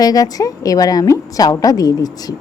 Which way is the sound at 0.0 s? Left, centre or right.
Left.